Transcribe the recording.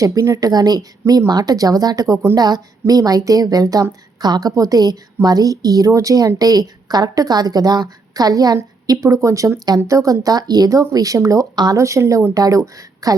చెప్పినట్టుగానే మీ మాట జవదాటకోకుండా మేమైతే వెళ్తాం. కాకపోతే మరి ఈరోజే అంటే కరెక్ట్ కాదు కదా. కళ్యాణ్ ఇప్పుడు కొంచెం ఎంతో కొంత ఏదో ఒక విషయంలో ఆలోచనలో ఉంటాడు.